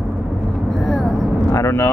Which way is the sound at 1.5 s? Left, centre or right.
Left.